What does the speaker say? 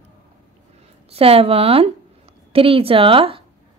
7 3 जा।